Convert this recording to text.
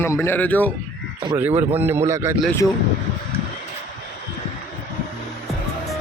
બન્યા રહેજો, આપણે રિવરફ્રન્ટની મુલાકાત લઈશું.